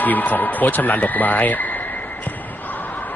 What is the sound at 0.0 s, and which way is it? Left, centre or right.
Speech, left.